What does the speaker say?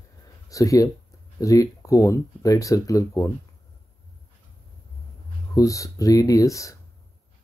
So here cone, right circular cone, whose radius